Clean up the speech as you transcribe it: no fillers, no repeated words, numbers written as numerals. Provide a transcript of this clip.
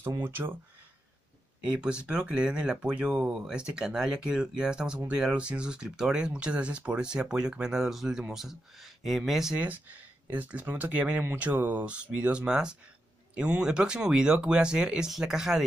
Mucho. Pues espero que le den el apoyo a este canal, ya que ya estamos a punto de llegar a los 100 suscriptores. Muchas gracias por ese apoyo que me han dado los últimos meses. Les prometo que ya vienen muchos videos más. El próximo video que voy a hacer es la caja de